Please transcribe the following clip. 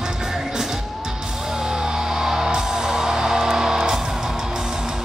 (no speech)